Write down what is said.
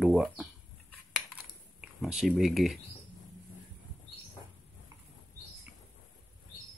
2 masih BG.